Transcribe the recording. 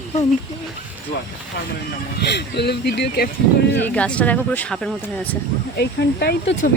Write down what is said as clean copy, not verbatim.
Video capture করে। এই গাছটা দেখো পুরো সাপের মতো হয়ে আছে। এইখানটাই তো ছবি।